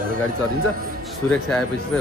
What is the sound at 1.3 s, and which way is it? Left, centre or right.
Speech, centre.